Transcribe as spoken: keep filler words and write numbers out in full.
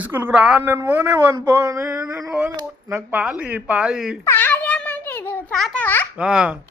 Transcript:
స్కూల్కి రా, నేను పోనే పోను పోనే నేను పోనే పోను. నాకు పాలి పాయి. పాలేమంటే ఇది తాతవా? ఆ.